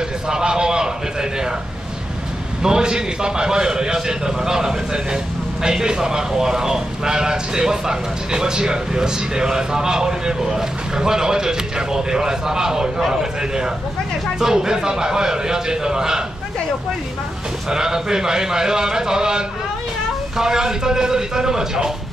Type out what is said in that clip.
300块有人欲煎的啊？挪威青鱼300块有人要煎的嘛？敢有人欲煎的？啊，伊买300块啦吼，来来，这个我送啦，这个我请就对，四块来300块你买无啦？仝款啦，我招一只5块来300块，敢有人欲煎的啊？我刚才这5片300块有人要煎的嘛哈？刚才有鲑鱼吗？啊，被买了啊，买走了。靠腰，你站在这里站那么久。